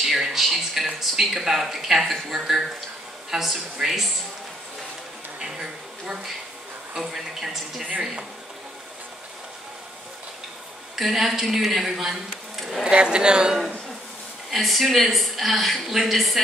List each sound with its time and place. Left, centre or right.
0.0 s a sound: centre
1.1 s a woman's voice: centre
7.0 s speech: centre
11.0 s speech: centre
12.9 s a woman's voice: right
14.5 s speech: centre